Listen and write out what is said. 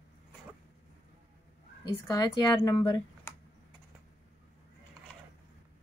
इसका है 4 नंबर।